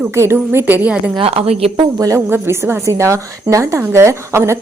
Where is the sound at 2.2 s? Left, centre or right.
Right.